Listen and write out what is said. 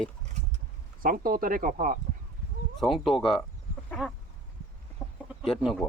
สองตัวตัวใดก็พ่อ สองตัวก็เจ็ดนี่กว่า